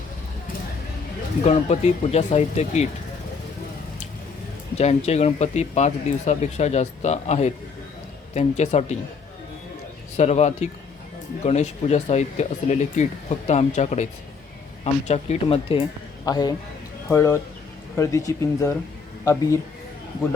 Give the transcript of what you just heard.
गणपती पूजा साहित्य किट. ज्यांचे गणपती 5 दिवसापेक्षा जास्त आहेत त्यांच्यासाठी सर्वाधिक गणेश पूजा साहित्य असलेले किट फक्त आमच्याकडेच. आमच्या किटमध्ये आहे हळद, हळदीची पिंजर, अबीर, गुलाल.